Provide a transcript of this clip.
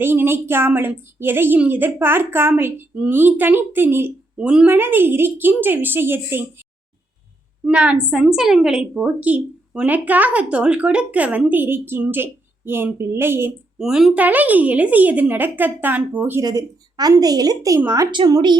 நினைக்காமலும் எதையும் எதிர்பார்க்காமல் நீ தனித்து நில். உன் மனதில் இருக்கின்ற விஷயத்தை நான் சஞ்சலங்களை போக்கி உனக்காக தோள் கொடுக்க வந்து இருக்கின்றேன். என் பிள்ளையே, உன் தலையில் எழுதியது நடக்கத்தான் போகிறது. அந்த எழுத்தை மாற்ற முடியும்.